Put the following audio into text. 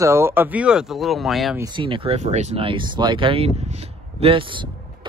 So a view of the Little Miami Scenic River is nice. Like, I mean, this